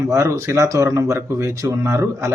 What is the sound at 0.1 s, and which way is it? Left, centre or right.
Speech, right.